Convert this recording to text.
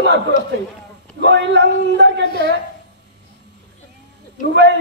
మార్కులు వస్తాయి. ఇగో వీళ్ళందరికంటే నువ్వే.